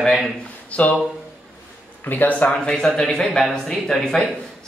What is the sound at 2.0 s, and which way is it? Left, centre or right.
Speech, left.